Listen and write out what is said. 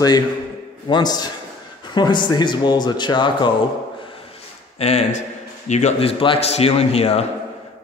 Once these walls are charcoal and you've got this black ceiling here,